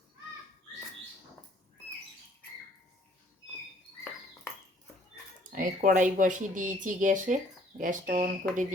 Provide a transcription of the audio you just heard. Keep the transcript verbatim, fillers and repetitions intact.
আমি কড়াই বসিয়ে দিয়েছি গ্যাসে, গ্যাসটা অন করে।